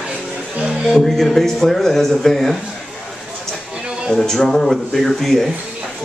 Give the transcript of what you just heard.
We're going to get a bass player that has a van and a drummer with a bigger PA.